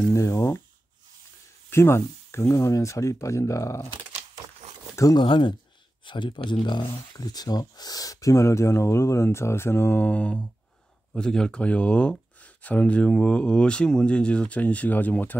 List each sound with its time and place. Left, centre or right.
0.1 s speech: left
1.7 s speech: left
5.1 s speech: left